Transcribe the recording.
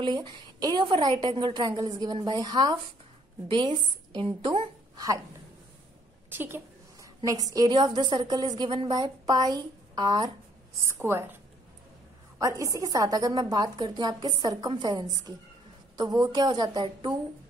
Area of a right angle triangle is given by half base into height. ठीक है, next area of the circle is given by pi r square. और इसी के साथ अगर मैं बात करती हूँ आपके सर्कमफेरेंस की, तो वो क्या हो जाता है, 2।